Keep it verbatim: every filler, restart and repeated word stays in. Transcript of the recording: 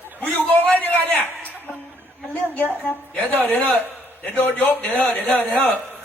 มึงอยู่กองอะไรยังไงเนี่ย มันมันเรื่องเยอะครับ เดี๋ยวเธอเดี๋ยวเธอเดี๋ยวโดนยกเดี๋ยวเธอเดี๋ยวเธอเดี๋ยวเธอ